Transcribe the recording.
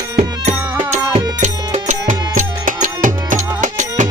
উজাড় করে ভালোবাসে।